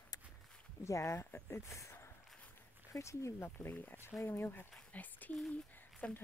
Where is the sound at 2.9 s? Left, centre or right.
Left.